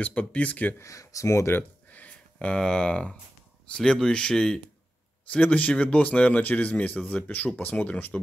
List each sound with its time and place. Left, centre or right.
0.0 s speech: left
0.7 s speech: left
1.9 s a sound: left
2.3 s speech: centre
5.3 s speech: left